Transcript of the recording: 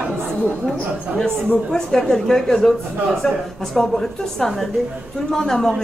Merci beaucoup. Merci beaucoup. Est-ce qu'il y a quelqu'un qui a d'autres suggestions? Parce qu'on pourrait tous s'en aller. Tout le monde à Montréal.